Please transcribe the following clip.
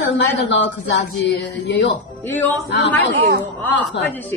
买的老客杂技也有，也有，买的也有啊，那就行。